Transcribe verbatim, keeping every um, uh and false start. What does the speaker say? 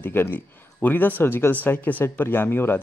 कर ली। Uri the surgical strike के set पर यामी और।